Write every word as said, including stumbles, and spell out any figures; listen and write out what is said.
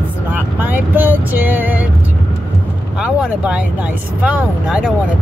It's not my budget. I want to buy a nice phone. I don't want to